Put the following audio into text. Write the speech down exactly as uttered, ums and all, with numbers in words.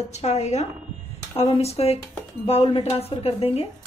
अच्छा आएगा। अब हम इसको एक बाउल में ट्रांसफ़र कर देंगे।